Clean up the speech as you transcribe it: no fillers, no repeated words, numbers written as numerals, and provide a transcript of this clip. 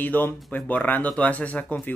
Ido pues borrando todas esas configuraciones.